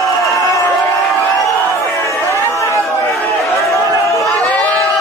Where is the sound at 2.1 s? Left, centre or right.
Left.